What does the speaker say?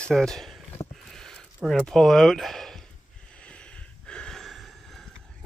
That we're going to pull out.